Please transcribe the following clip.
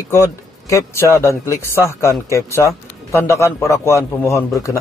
Kod captcha dan klik sahkan captcha. Tandakan perakuan pemohon berkenaan.